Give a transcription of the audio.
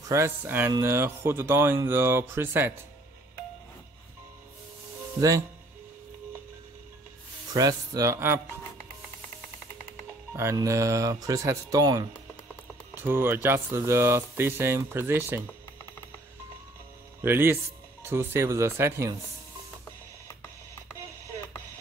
Press and hold down the preset. Then press the up and preset down to adjust the station position. Release to save the settings.